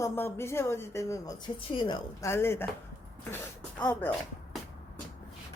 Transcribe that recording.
막 미세먼지 때문에 막 재채기 나오고 난리다. 아, 매워.